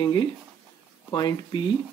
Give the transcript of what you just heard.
Point P.